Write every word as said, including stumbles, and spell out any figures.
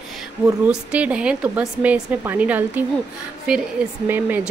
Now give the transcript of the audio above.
वो रोस्टेड हैं। तो बस मैं इसमें पानी डालती हूँ, फिर इसमें मैं।